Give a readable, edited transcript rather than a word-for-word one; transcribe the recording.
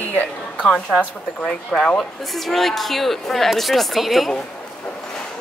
Contrast with the gray grout. This is really cute for extra seating. Comfortable.